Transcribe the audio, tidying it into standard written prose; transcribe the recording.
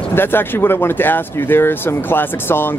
That's actually what I wanted to ask you. There are some classic songs.